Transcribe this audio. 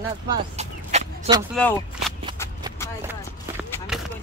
Not fast. So slow. My God. I'm just going.